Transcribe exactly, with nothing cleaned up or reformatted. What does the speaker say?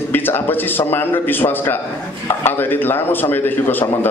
बीच आपसी सम्मान र विश्वासका आधारित लामो समयदेखिको सम्बन्ध।